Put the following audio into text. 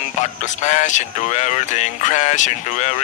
About to smash into everything, crash into everything.